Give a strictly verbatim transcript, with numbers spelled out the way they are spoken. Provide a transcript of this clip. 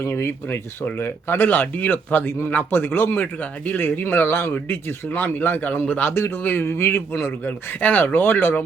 கொஞ்சம் விழிப்புணர்ச்சி சொல்லு. கடல் அடியில் பதி நாற்பது கிலோமீட்டருக்கு அடியில் எரிமலைலாம் வெடிச்சு சுனாமிலாம் கிளம்புது, அதுக்கிட்ட போய் விழிப்புணர்வு. ஏங்க ரோட்டில் ரொம்ப.